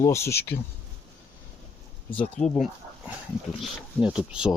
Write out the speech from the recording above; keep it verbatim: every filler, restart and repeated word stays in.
Полосочки. За клубом. Тут, ні, тут все.